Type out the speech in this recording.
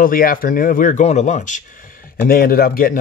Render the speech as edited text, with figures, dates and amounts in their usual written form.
Of the afternoon. We were going to lunch, and they ended up getting